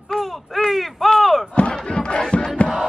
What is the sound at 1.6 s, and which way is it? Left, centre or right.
Crowd, left.